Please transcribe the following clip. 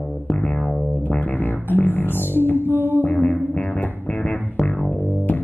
Amarsi un po'.